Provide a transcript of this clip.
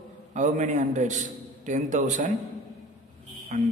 How many hundreds? 10,000.